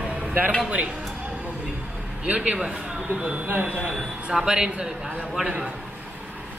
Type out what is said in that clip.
Dharmapuri YouTuber சபரின்னு சொல்லிட்டு அதில் போடுங்க.